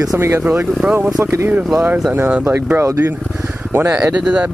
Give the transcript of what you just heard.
Some of you guys were like, bro, my fucking ear, Lars. I know. I'm like, bro, dude, when I edited that